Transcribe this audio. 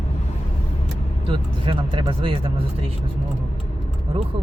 Тут вже нам треба з виїздом на зустрічну смугу руху.